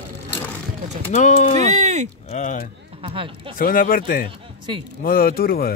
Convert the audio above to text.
¡No! ¡Sí! Ah. Segunda parte. Sí. Modo turbo.